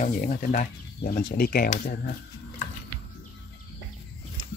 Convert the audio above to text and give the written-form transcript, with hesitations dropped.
Nhuyễn ở trên đây, giờ mình sẽ đi keo ở trên ha.